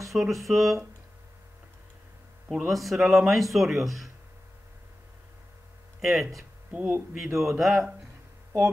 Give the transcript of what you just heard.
Sorusu. Burada sıralamayı soruyor. Evet, bu videoda.